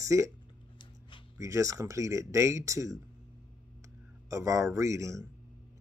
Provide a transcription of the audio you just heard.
That's it. We just completed day 2 of our reading.